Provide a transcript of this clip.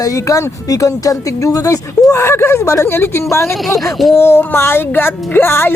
Ikan cantik juga guys. Wah guys, badannya licin banget nih. Oh my god guys.